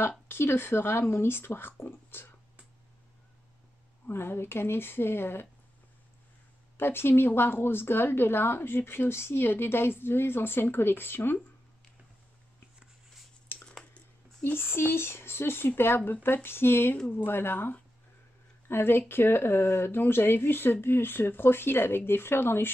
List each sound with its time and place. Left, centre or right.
0.3 s a woman's voice: left
4.1 s a woman's voice: left
6.8 s a woman's voice: left
14.4 s a woman's voice: left